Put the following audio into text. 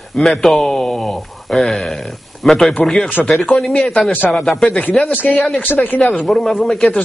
Με το Υπουργείο Εξωτερικών. Η μία ήταν 45.000 και η άλλη 60.000. Μπορούμε να δούμε και τις